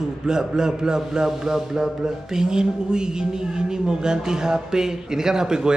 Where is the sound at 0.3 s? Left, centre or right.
Right.